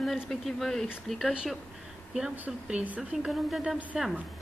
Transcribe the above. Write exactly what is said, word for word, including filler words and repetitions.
Respectivă explica și eu eram surprinsă, fiindcă nu-mi dădeam seama.